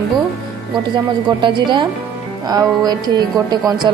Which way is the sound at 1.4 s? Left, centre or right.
Centre.